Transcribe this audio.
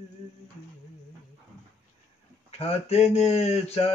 Ṭha tein.